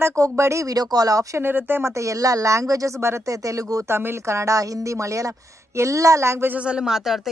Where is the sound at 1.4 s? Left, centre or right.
Right.